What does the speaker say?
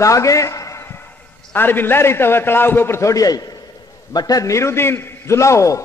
आगे अर बीने लहराते हुए तालाब के ऊपर छोड़ आई। बठे नीरुद्दीन जुलाहो हो।